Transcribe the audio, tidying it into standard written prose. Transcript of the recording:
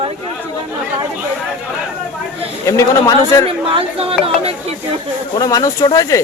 এমনি কোনো মানুষের মাল সামান অনেক কিছু। কোনো মানুষ চোট হয়েছে?